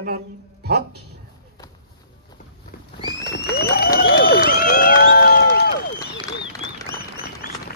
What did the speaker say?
Þennan pall.